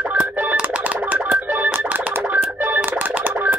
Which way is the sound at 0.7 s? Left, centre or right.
Right.